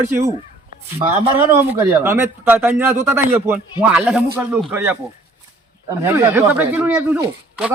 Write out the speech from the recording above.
પડશે એવું. અમારે હાનું હમું કરી આલો. તમે ત્રણ જણા જોતા હતા અહીંયા ફોન. હું હાલ જ હમું કરી દઉં. કરી આપો. તું હેલિકોપ્ટર કેટલું ને તું જો.